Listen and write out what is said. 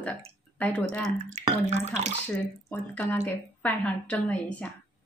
的白煮蛋，我女儿她不吃，我刚刚给饭上蒸了一下。